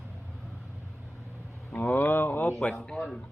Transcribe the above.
โอ้ โอ้ เปิด สองคน